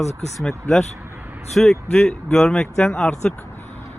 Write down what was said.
Kısmetliler sürekli görmekten artık.